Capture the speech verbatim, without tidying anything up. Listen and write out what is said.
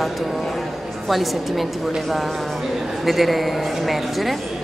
Quali sentimenti voleva vedere emergere.